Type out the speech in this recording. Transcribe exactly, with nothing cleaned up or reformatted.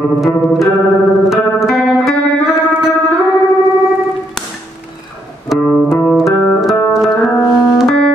(no speech)